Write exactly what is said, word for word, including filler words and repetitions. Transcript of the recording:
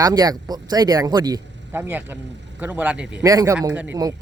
ามแยกไฟแดงพอดี ทำแยกกันขนมโบราณนี่ติ แม่นครับหมอง ทางเคลื่อนนี่ หมอง